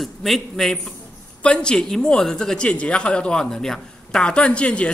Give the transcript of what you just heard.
每分解1摩尔的这个键结要耗掉多少能量？打断键结。